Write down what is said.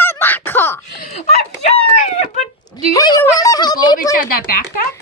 My car. I'm sorry, but do you know what the bulb inside that backpack?